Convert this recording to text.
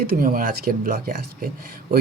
তুমি আমার আজকের ব্লগে আসবে। ওই।